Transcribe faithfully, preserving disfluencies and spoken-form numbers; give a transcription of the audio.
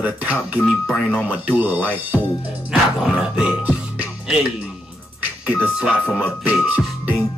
The top, give me brain on medulla like ooh. Knock on a bitch. Hey. Get the slot from a bitch. Ding.